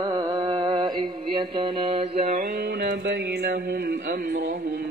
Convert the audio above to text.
إذ يتنازعون بينهم أمرهم.